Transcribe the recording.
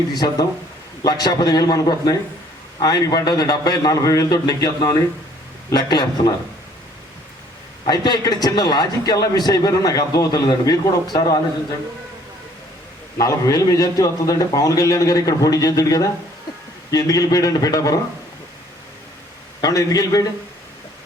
తీసేద్దాం, 1,10,000 మనకు వస్తున్నాయి, ఆయనకి పడ్డది 70, 40,000తో నెగ్గేస్తున్నామని లెక్కలేస్తున్నారు. అయితే ఇక్కడ చిన్న లాజిక్ ఎలా మిస్ అయిపోయారో నాకు అర్థమవుతలేదండి. మీరు కూడా ఒకసారి ఆలోచించండి. 40,000 మెజార్టీ వస్తుందంటే పవన్ కళ్యాణ్ గారు ఇక్కడ పోటీ చేద్దాడు కదా, ఎందుకు వెళ్ళిపోయాడండి పిఠాపురం? ఏమంటే ఎందుకు వెళ్ళిపోయాడు?